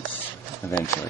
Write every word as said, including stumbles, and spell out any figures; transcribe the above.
Eventually.